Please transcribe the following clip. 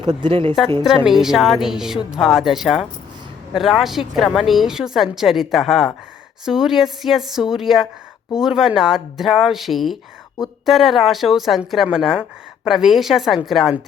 పొద్దునే లేస్తే ఏం తత్ర చల్లేదేం లేదండి. మేషాదిషు ద్వాదశ రాశిక్రమణేషు సంచరితః సూర్యస్య సూర్య పూర్వనాద్రాశి ఉత్తరరాశౌ సంక్రమణ ప్రవేశ సంక్రాంతి.